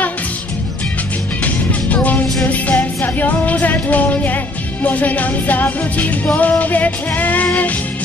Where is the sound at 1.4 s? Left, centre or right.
Left.